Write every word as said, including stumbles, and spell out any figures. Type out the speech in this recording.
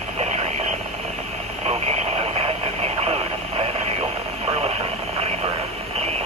And trees. Locations impacted include Mansfield, Burleson, Cleburne, Keene,